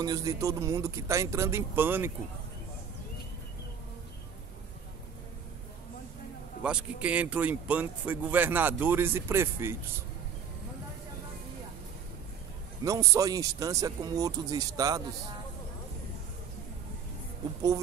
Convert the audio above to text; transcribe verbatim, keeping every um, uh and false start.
De todo mundo que está entrando em pânico. Eu acho que quem entrou em pânico foi governadores e prefeitos. Não só em Estância, como outros estados. O povo